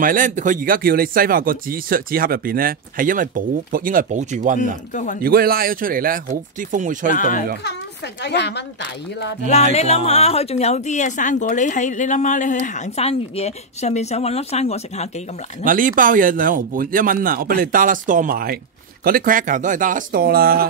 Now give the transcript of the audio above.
埋咧，佢而家叫你擠翻個紙盒入邊咧，係因為應該係保住溫啊。個溫。如果你拉咗出嚟咧，好啲風會吹凍咗。襟食啊，20蚊抵啦。嗱，你諗下，佢仲有啲啊生果，你諗下，你去行山越野上面想揾粒生果食下幾咁難啊？嗱，呢包嘢2毫半1蚊啊，我俾你 Dollar Store 買，嗰啲 cracker 都係 Dollar Store 啦。